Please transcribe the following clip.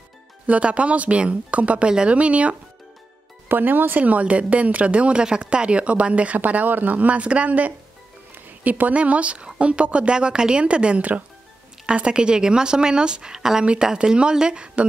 Lo tapamos bien con papel de aluminio. Ponemos el molde dentro de un refractario o bandeja para horno más grande y ponemos un poco de agua caliente dentro, hasta que llegue más o menos a la mitad del molde donde